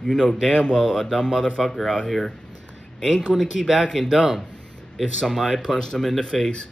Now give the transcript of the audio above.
You know damn well a dumb motherfucker out here ain't going to keep acting dumb if somebody punched him in the face.